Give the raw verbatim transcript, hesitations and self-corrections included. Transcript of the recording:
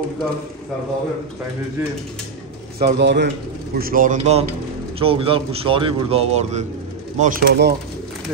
Güzel Serdar'ın, peynirci Serdar'ın kuşlarından çok güzel kuşları burada vardı. Maşallah.